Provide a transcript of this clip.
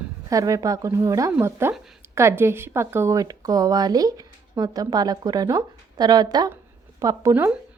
కరివేపాకును కూడా మొత్తం కట్ చేసి పక్కకు పెట్టుకోవాలి మొత్తం పాలకూరను. తర్వాత పప్పును.